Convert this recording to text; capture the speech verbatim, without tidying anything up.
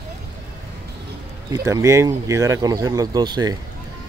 Y también llegar a conocer las doce.